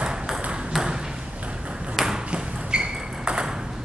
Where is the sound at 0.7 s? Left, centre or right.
Centre.